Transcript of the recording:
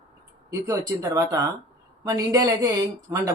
UK వచ్చిన తర్వాత మన ఇండియాలో అయితే మన.